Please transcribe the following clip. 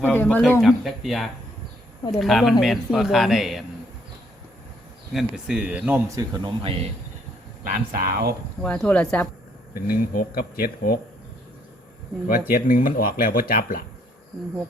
ว่าบ่เคยกำจักเตีย บ่ได้มา ค่ามันแม่น ลงให้ FC เพราะค่าได้อันเงินไปซื้อนมซื้อขนมให้หลานสาว ว่าโทรศัพท์ เป็น16กับ76ว่า71มันออกแล้วบ่จับล่ะ 16